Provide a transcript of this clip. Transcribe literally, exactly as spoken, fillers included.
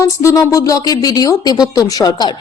দু নম্বর ব্লকের বিডিও দেবোত্তম সরকার।